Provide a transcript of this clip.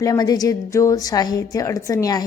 आपल्यामध्ये जे दोष आहे, जे अडचणी आहे.